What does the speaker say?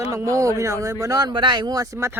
นหมักโม่พี่น้องเอ้ยบ่นอนบ่ได้งัวสิมา